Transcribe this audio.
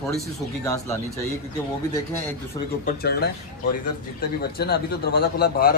थोड़ी सी सूखी घास लानी चाहिए, क्योंकि वो भी देखें एक दूसरे के ऊपर चढ़ रहे हैं। और इधर जितने भी बच्चे ना, अभी तो दरवाज़ा खुला बाहर।